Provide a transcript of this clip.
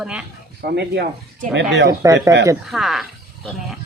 ตัวเนี้ย ก็เม็ดเดียว เม็ดเดียว 7887 ค่ะ ตัวเนี้ย